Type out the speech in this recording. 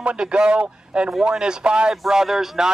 To go and warn his five brothers not.